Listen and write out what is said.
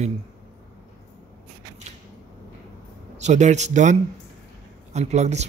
So there it's done. Unplug this.